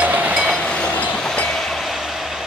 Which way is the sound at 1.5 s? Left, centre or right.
Centre.